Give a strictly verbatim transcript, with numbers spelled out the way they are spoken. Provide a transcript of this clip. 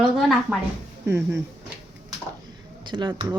ಒಳಗೆ ನಾಲ್ಕು ಮಾಡಿ. ಹ್ಞೂ ಹ್ಞೂ ಚಲೋ ಆತು ಬಿಡು.